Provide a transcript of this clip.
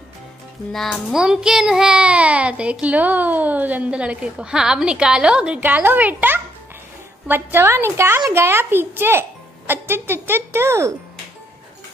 नामुमकिन है। देख लो गंदे लड़के को। हाँ अब निकालो निकालो बेटा, बच्चा निकाल गया पीछे। अच्छा।